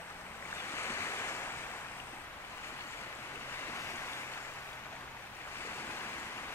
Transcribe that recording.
(no speech)